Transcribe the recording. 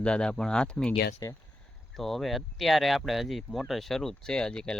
દાદા પણ હાથમી ગયા છે. તો હવે અત્યારે આપણે હજી મોટર શરૂ જ છે, હજી કંઈ.